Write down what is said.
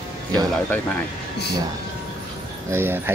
Chơi lại tới nay. Dạ. Thầy.